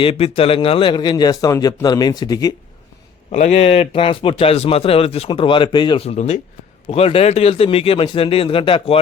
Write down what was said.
AP తెలంగాణలో ఎక్కడికైనా చేస్తామని చెప్తున్నారు మెయిన్ సిటీకి. అలాగే ట్రాన్స్పోర్ట్ ఛార్జెస్ మాత్రం ఎవరు తీసుకుంటారో వారే పే చేయాల్సి ఉంటుంది. ఒకవేళ డైరెక్ట్గా వెళ్తే మీకే మంచిదండి, ఎందుకంటే ఆ క్వాలిటీ.